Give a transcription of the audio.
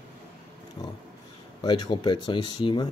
Ó, vai de competição em cima.